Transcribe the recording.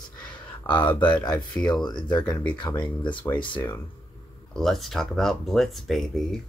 But I feel they're going to be coming this way soon. Let's talk about Blitz, baby.